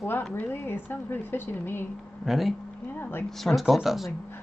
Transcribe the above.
What, really? It sounds really fishy to me. Really? Yeah, like this one's gold dust.